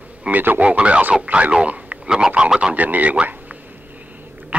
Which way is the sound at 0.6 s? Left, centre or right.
Right.